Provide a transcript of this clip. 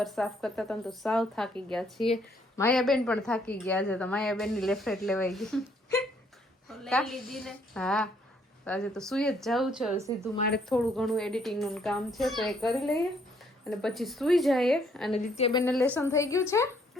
સાફ કરતા હતા તો સાવ થાકી ગયા છીએ. માયાબેન પણ થાકી ગયા છે, તો માયાબેનની લેફ્ટ રાઈટ લેવાઈ ગઈ. લઈ લીધી ને. હા, તો આજે તો સુઈ જ જવું છે હવે સીધું. મારે થોડું ઘણું એડિટિંગનું કામ છે તો એ કરી લઈએ અને પછી સુઈ જઈએ. અને દિત્યાબેનને લેસન થઈ ગયું છે.